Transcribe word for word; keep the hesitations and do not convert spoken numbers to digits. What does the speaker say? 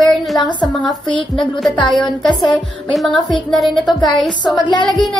Na lang sa mga fake na glutathione kasi may mga fake na rin ito, guys. So, maglalagay na